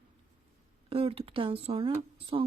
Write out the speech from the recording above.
Ördükten sonra son